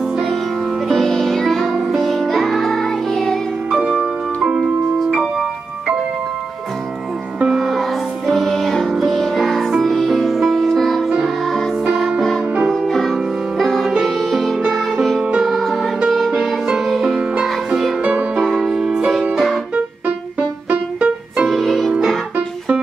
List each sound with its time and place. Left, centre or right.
0.8 s music: centre
3.7 s music: centre
7.4 s music: centre
11.8 s music: centre
15.5 s music: centre
16.6 s music: centre
18.0 s music: right; by 19.6 s centre
19.7 s music: right
21.5 s music: centre